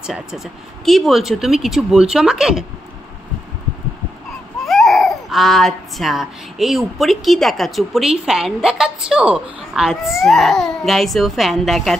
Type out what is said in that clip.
আচ্ছা আচ্ছা, কি বলছো তুমি? কিছু বলছো আমাকে? আচ্ছা, এই উপরে কি দেখাচ্ছ? উপরে এই ফ্যান দেখাচ্ছ? আচ্ছা গাইস, ও ফ্যান দেখাচ্ছে।